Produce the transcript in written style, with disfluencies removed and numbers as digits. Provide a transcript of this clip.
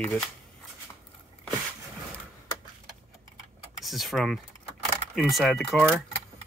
Leave it. This is from inside the car.